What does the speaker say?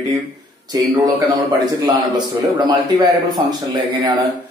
Chain റൂളൊക്കെ നമ്മൾ പഠിച്ചിട്ടുള്ളതാണ് plus ടുവിൽ. ഇവിടെ മൾട്ടി വാരിയബിൾ ഫംഗ്ഷനിൽ എങ്ങനെയാണ്